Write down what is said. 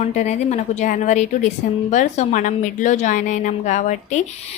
అనేది మనకు జనవరి to December. So మనం మిడ్లో జాయిన్ అయినాం కాబట్టి.